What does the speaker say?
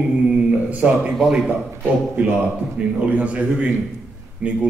Saatiin valita oppilaat, niin olihan se hyvin niin kuin